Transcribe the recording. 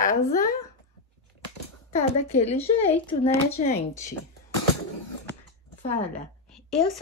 Casa tá daquele jeito, né, gente? Fala, eu sou.